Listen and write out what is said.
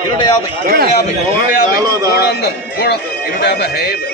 150, 150, 150, 300, 350.